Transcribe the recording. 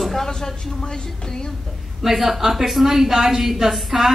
Os caras já tinham mais de 30. Mas a personalidade das caras.